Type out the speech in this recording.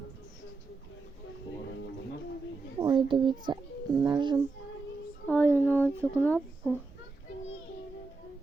Ой, дивіться, нажимаю на цю кнопку.